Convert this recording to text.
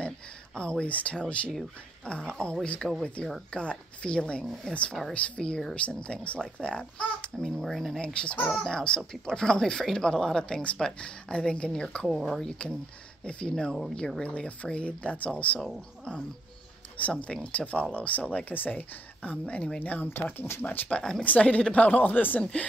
Always tells you, always go with your gut feeling as far as fears and things like that. I mean, we're in an anxious world now, so people are probably afraid about a lot of things, but I think in your core, you can, if you know you're really afraid, that's also something to follow. So like I say, anyway, now I'm talking too much, but I'm excited about all this and